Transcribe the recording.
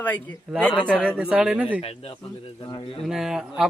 એટલે આપણે કઈ રેતી સાળી નથી. અને આ.